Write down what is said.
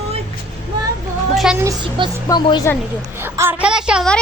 Bu kendini Sigma Sigma boy zannediyor. Arkadaşlar var.